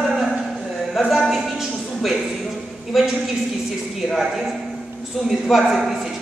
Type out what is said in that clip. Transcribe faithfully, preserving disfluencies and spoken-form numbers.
Надати іншу субвенцію Іванчуківській сільській раді в сумі двадцять тисяч.